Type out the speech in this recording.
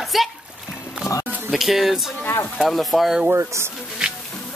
Sit. The kids having the fireworks.